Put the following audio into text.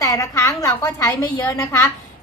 แต่ละครั้งเราก็ใช้ไม่เยอะนะคะ